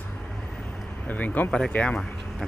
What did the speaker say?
El Rincón parece que llama.